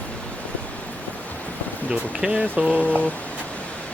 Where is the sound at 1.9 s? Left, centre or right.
Centre.